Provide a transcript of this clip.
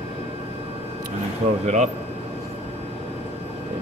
And then close it up.